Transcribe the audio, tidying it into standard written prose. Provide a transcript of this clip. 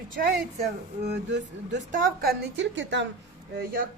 Включається доставка не тільки там, як